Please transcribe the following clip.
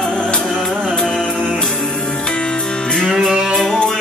You're always.